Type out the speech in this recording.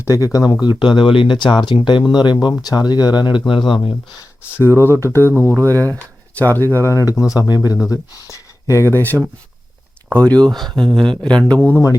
ത്തേക്കൊക്കെ നമുക്ക് കിട്ടും. അതേപോലെ ഇതിന്റെ ചാർജിങ് ടൈം എന്ന് പറയുമ്പം ചാർജ് കയറാൻ എടുക്കുന്ന സമയം 0 തൊട്ടിട്ട് 100 വരെ ചാർജ് കയറാൻ എടുക്കുന്ന സമയം വരുന്നത് ഏകദേശം ഒരു 2-3 മണിക്കൂർ.